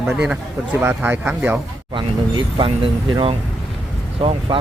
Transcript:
แบบนี้นะ เพิ่นสิว่าถ่ายครั้งเดียว ฝั่งหนึ่งอีกฝั่งหนึ่งพี่น้อง สองฟาก